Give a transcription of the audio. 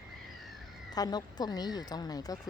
ถ้านกพวกนี้อยู่ตรงไหนก็คือ